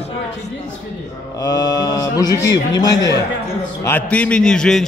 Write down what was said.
Мужики, внимание! От имени женщин.